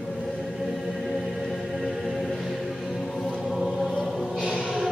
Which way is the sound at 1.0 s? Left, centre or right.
Centre.